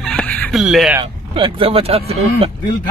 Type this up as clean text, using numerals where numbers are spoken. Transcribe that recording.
ले 150 से ऊपर। दिल।